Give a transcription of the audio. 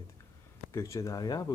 Gökçe Derya.